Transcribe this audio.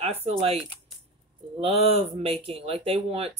I feel like love making, like they want